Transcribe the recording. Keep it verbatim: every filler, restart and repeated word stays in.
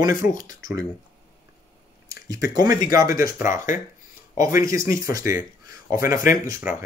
Ohne Frucht, Entschuldigung. Ich bekomme die Gabe der Sprache, auch wenn ich es nicht verstehe, auf einer fremden Sprache.